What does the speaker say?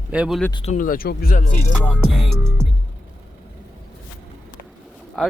Ve Bluetooth'umuz da çok güzel oldu.